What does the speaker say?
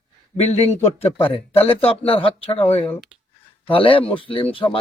Building করতে পারে, তাহলে তো আপনার হাতছাড়া হয়ে গেল। তাহলে মুসলিম সমাজ।